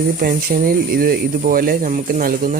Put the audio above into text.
ഇത് പെൻഷനിൽ ഇതുപോലെ നമുക്ക് നൽകുന്ന.